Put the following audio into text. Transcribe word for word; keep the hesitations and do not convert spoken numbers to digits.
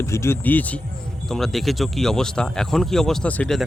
Video দিয়েছি, তোমরা দেখেছো কি অবস্থা, এখন কি অবস্থা সেটা।